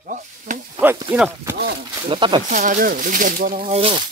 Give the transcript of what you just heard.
Ôi, đi nào. Nó tắt rồi. Xa chứ, đừng gần qua nó ngay đâu.